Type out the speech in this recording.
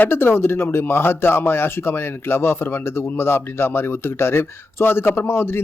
கட்டத்தில் வந்துட்டு நம்முடைய மகத் ஆமா யாஷிகா மேலே எனக்கு லவ் ஆஃபர் வந்தது உண்மைதான் அப்படின்ற மாதிரி ஒத்துக்கிட்டாரு. ஸோ அதுக்கப்புறமா வந்துட்டு.